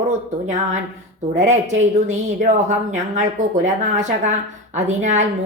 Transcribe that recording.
പൊറുത്തു ഞാൻ. തുടരെ ചെയ്തു നീ ദ്രോഹം ഞങ്ങൾക്കു കുലനാശക. അതിനാൽ.